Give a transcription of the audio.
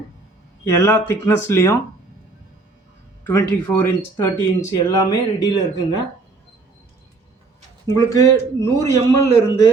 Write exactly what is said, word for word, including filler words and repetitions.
எல்லா திக்னஸ்லேயும் twenty four inch, thirty inch எல்லாமே ரெடியில் இருக்குங்க. உங்களுக்கு நூறு எம்எல் இருந்து.